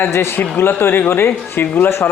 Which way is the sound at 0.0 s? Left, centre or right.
Left.